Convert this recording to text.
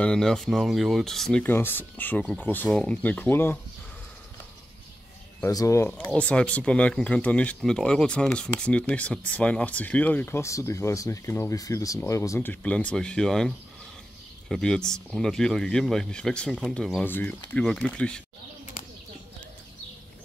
Eine Nervennahrung geholt, Snickers, Schokocroissant und eine Cola. Also außerhalb Supermärkten könnt ihr nicht mit Euro zahlen, das funktioniert nicht. Es hat 82 Lira gekostet. Ich weiß nicht genau, wie viel das in Euro sind. Ich blende es euch hier ein. Ich habe jetzt 100 Lira gegeben, weil ich nicht wechseln konnte. War sie überglücklich.